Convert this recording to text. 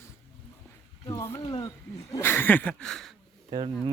แต่ว่ามันเลิก แต่